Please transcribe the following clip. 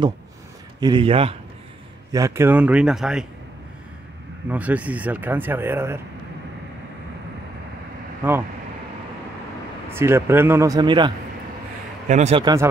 Y ya quedó en ruinas ahí. No sé si se alcance a ver, a ver. No. Si le prendo no se mira. Ya no se alcanza a ver.